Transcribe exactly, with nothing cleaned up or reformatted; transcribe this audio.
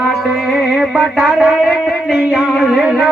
માટે બટારે કનિયા.